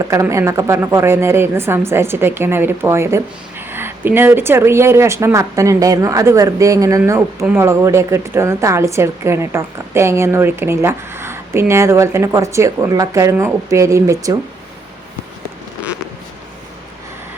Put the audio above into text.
കൊടുക്കണം എന്നൊക്കെ പറഞ്ഞ് കുറേ നേരം ഇരുന്ന് സംസാരിച്ചിട്ടൊക്കെയാണ് അവർ പോയത്. പിന്നെ ഒരു ചെറിയൊരു കഷ്ണം മത്തനുണ്ടായിരുന്നു. അത് വെറുതെ ഇങ്ങനെ ഒന്ന് ഉപ്പും മുളക് പൊടിയൊക്കെ ഇട്ടിട്ടൊന്ന് താളിച്ചെടുക്കുകയാണ് കേട്ടോ. തേങ്ങയൊന്നും ഒഴിക്കണില്ല. പിന്നെ അതുപോലെ തന്നെ കുറച്ച് ഉരുളക്കിഴങ്ങ് ഉപ്പേരിയും വെച്ചു.